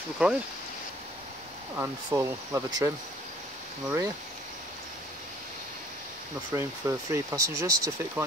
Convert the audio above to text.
required, and full leather trim on the rear. Enough room for three passengers to fit quite